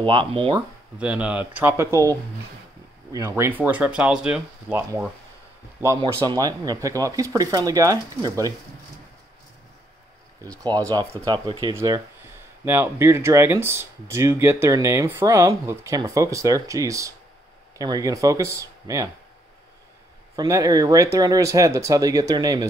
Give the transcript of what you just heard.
A lot more than tropical, rainforest reptiles do. A lot more sunlight. We're gonna pick him up. He's a pretty friendly guy. Come here, buddy. Get his claws off the top of the cage there. Now, bearded dragons do get their name from, let the camera focus there. Jeez. Camera, you gonna focus? Man. From that area right there under his head, that's how they get their name,